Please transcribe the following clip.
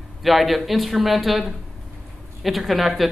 The idea of instrumented, interconnected,